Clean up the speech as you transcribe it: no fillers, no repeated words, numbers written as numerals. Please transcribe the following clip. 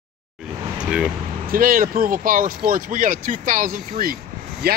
Two. Today at Approval Powersports, we got a 2003